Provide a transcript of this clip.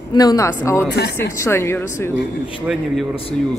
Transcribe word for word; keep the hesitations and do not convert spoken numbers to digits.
Не у нас, а от у всіх членів Євросоюзу. У членів Євросоюзу.